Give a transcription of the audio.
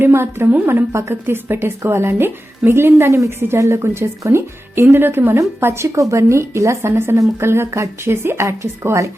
మాత్రము మనం పక్కకు తీసి పెట్టేసుకోవాలండి. మిగిలిన దాన్ని మిక్సీ జార్లో ఉంచేసుకొని ఇందులోకి మనం పచ్చి కొబ్బరిని ఇలా సన్న సన్న ముక్కలుగా కట్ చేసి యాడ్ చేసుకోవాలి.